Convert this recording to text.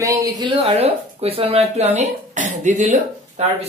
লিখিলো আৰু কুৱেশ্যন মাৰ্কটো আমি দি দিলো। তাৰপিছত।